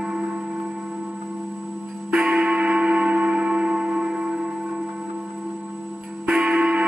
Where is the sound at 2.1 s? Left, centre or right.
Centre.